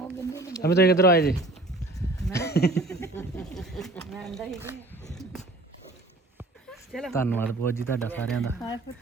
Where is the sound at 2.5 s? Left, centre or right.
Left.